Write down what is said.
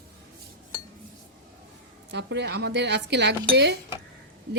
তারপরে আমাদের আজকে লাগবে।